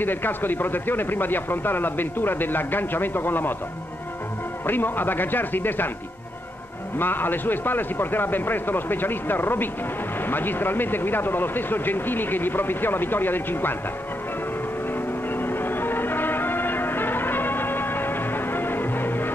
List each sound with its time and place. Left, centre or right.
0.0 s speech: left
4.6 s speech: left
7.0 s speech: left
15.0 s music: left